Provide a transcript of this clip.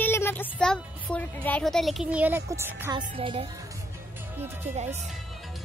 मतलब सब फूल रेड होता है, लेकिन ये वाला कुछ खास रेड है। ये देखिए गाइस।